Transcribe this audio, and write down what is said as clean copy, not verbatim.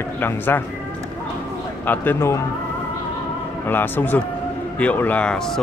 Đằng Giang. Tên nôm là sông rừng, hiệu là sông.